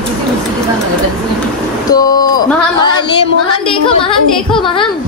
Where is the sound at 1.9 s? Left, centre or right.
Centre.